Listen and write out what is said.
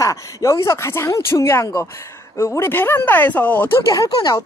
여기서 가장 중요한 거, 우리 베란다에서 어떻게 할 거냐.